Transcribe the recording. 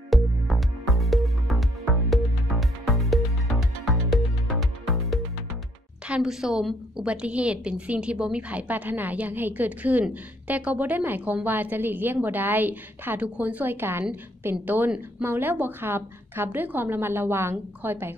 ທ່ານຜູ້ຊົມ, ອຸບັດຕິເຫດເປັນສິ່ງທີ່ບໍ່ມີໃຜປາດຖະໜາຢາກໃຫ້ເກີດຂຶ້ນ, ແຕ່ກໍບໍ່ໄດ້ໝາຍຄວາມວ່າຈະຫຼີກລ່ຽງບໍ່ໄດ້ ຖ້າທຸກຄົນຊ່ວຍກັນ, ເປັນຕົ້ນ ເມົາແລ້ວບໍ່ຂັບ, ຂັບດ້ວຍຄວາມລະມັດລະວັງ, ຄ່ອຍໄປ.